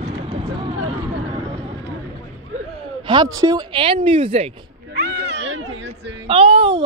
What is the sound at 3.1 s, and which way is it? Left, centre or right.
Speech, centre.